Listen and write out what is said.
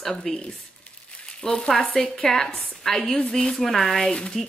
Of these little plastic caps. I use these when I deep